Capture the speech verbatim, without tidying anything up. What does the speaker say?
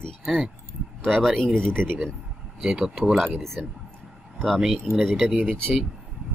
হ্যাঁ, তো এবার ইংরেজিতে দিবেন যে তথ্যগুলো আগে দিছেন। তো আমি ইংরেজিটা দিয়ে দিচ্ছি।